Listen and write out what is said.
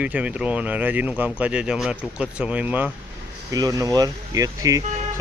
છે મિત્રો. અને હરાજીનું કામકાજ જ હમણાં ટૂંક જ સમયમાં પિલર નંબર 1થી.